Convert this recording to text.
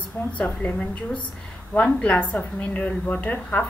Tablespoons of lemon juice, 1 glass of mineral water, half